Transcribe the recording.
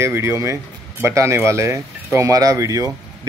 Video में बताने वाले हैं, तो हमारा वीडियो।